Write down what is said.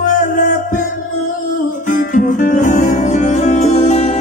Rapemu.